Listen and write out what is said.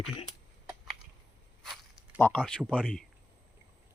পাকা সুপারি।